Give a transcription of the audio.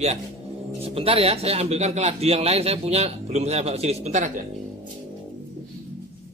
Ya, sebentar ya, saya ambilkan keladi yang lain, saya punya belum saya bawa sini, sebentar aja.